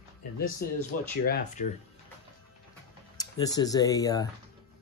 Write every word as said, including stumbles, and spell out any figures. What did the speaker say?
And this is what you're after. This is a uh,